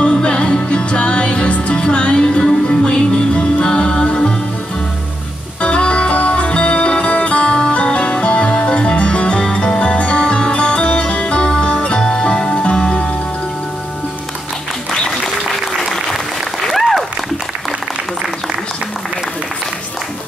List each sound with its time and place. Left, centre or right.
0.0 s music: centre
5.6 s music: left
14.9 s applause: centre